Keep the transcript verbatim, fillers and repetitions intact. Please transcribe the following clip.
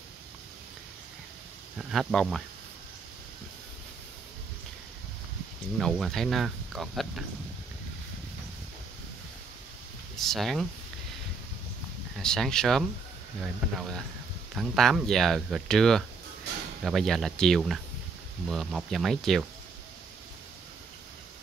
Hết bông rồi. Những nụ mà thấy nó còn ít nè. Sáng sáng sớm rồi bắt đầu là tháng tám giờ, rồi trưa, rồi bây giờ là chiều nè, mười một giờ mấy chiều.